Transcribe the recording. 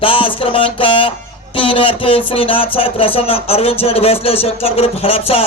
तास क्रमांक 3 वरती श्रीनाथ साहेब प्रसन्न अरविंद शेठ भोसले, शंकर ग्रुप हडपसर.